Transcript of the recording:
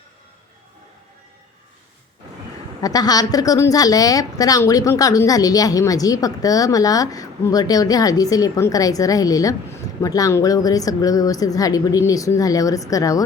आता हार तर करून झालं आहे, तर रांगोळी पण काढून झालेली आहे माझी. फक्त मला उंबरठ्यावरती हळदीचं लेपन करायचं राहिलेलं. म्हटलं आंघोळ वगैरे सगळं व्यवस्थित झाडीबिडी नेसून झाल्यावरच करावं.